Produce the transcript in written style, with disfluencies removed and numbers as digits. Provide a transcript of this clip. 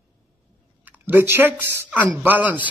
The checks and balances.